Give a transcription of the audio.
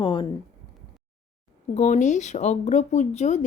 হন। গণেশ অগ্রপূজ্য।